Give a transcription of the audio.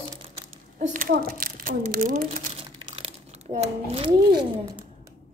Is for on you. Ja, nee.